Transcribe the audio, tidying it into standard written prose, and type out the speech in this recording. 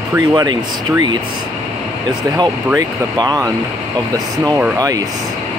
Prewetting streets is to help break the bond of the snow or ice.